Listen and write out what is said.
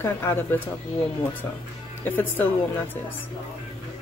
Can add a bit of warm water, if it's still warm, that is.